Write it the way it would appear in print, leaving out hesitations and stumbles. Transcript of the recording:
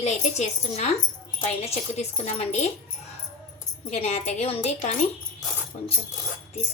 అయితే చేస్తున్నా. పైన చెక్కు తీసుకుందామండి. ఇంకా నేతగే ఉంది కానీ కొంచెం.